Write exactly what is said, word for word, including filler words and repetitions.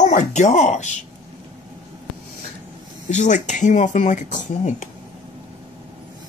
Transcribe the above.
Oh my gosh! It just like came off in like a clump.